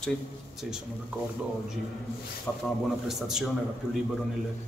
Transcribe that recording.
Sì, sono d'accordo, oggi ha fatto una buona prestazione, era più libero nelle